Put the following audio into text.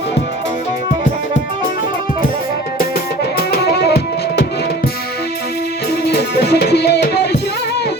তুমি এসেছিলে পরশু।